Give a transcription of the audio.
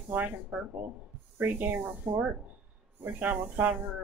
Black and Purple pregame report, which I will cover.